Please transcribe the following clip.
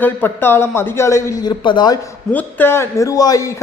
பட்டாளம் அதிக அளவில் இருப்பதால் மூத்த நிர்வாகிகள்.